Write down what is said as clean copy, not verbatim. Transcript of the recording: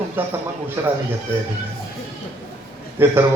तुमचा सन्मान उशिरा आम्ही घेतला या ठिकाणी. ते सर्व.